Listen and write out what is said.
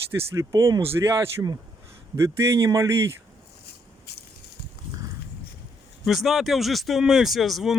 Сліпому, зрячому, дитині малій. Ви знаєте, я вже стомився дзвонити.